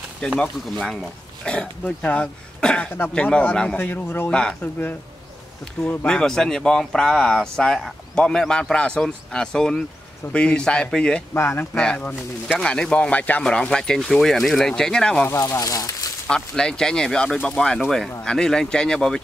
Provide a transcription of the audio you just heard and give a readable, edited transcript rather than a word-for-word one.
ចេញមកគឺកម្លាំងហ្មង ដូចថាក្តាប់ ចេញមកកម្លាំងមក ឃើញរុះរយគឺវាទទួលបាន។ នេះបើសិនជាបងប្រើអាខ្សែបងមិនបានប្រើអា0អា0 242ទេ? បាទហ្នឹងប្រើបងនេះ។ អញ្ចឹងអានេះបងមិនបាច់ចាំបារម្ភខ្លាចចេញត្រួយអានេះលែងចេញណាបង។ បាទបាទបាទ។ អត់លែងចេញទេវាអត់ដូចបងអានោះទេអានេះលែងចេញទេបើវា។